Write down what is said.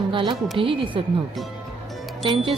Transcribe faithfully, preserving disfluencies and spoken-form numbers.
रंगाला कुठेही दिसत नव्हती. त्यांचे.